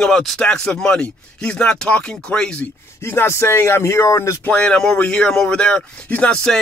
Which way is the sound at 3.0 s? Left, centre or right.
Left.